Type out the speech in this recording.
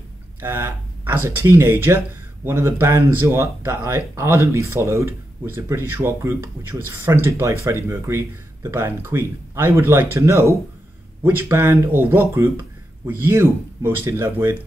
As a teenager, one of the bands that I ardently followed was the British rock group which was fronted by Freddie Mercury, the band Queen. I would like to know which band or rock group were you most in love with?